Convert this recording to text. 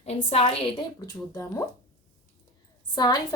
And sari అయితే ఇప్పుడు చూద్దాము. శారీ.